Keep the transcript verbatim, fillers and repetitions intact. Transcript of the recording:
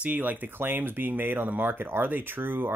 See, like the claims being made on the market, are they true?